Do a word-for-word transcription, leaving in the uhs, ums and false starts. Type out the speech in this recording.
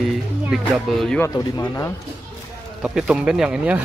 Big W atau di mana. Tapi tumben yang ini ya.